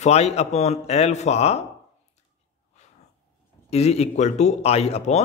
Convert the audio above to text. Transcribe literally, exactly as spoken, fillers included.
Phi upon alpha is equal to I upon.